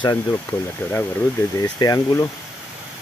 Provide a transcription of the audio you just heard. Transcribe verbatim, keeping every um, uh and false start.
Sandro con la quebrada Guarruz desde este ángulo.